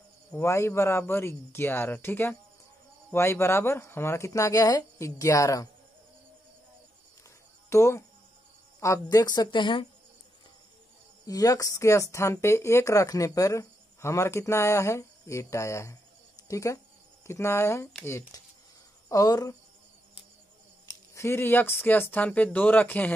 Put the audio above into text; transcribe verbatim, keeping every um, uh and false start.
y बराबर ग्यारह, ठीक है, y बराबर हमारा कितना आ गया है ग्यारह। तो आप देख सकते हैं x के स्थान पे एक रखने पर हमारा कितना आया है, एट आया है, ठीक है, कितना आया है एट। और फिर x के स्थान पे दो रखे हैं।